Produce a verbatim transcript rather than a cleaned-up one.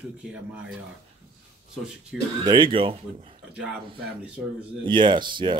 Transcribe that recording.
Took care of my uh, Social Security. There you go. With a Job and Family Services. Yes, yes.